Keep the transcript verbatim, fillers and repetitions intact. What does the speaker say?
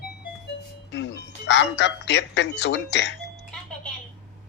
อืมสามกับเจ็ดเป็นศูนย์เจ็ด ตั้งโปรแกรม